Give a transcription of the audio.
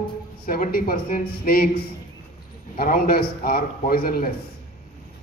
70% snakes around us are poisonless.